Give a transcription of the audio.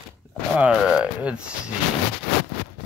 Alright, let's see.